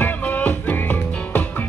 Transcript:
Limousine.